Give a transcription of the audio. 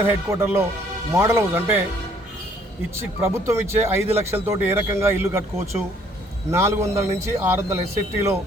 Head క్వార్టర్లో model house అంటే ప్రభుత్వం ఇచ్చే 5 లక్షలతోటి ఏ రకంగా ఇల్లు కట్టుకోవచ్చు, 400 నుంచి 600 ఎస్ఎఫ్టీలో.